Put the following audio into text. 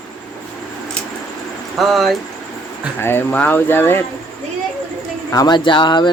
High. হ্যাঁ, মাও যাবে, আমার যাওয়া হবে।